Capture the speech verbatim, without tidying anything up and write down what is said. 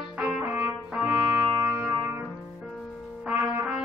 (no speech)